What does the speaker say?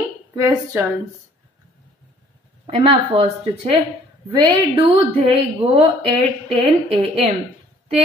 Questions. એમાં first છે, Where do they go at 10 a.m.? તે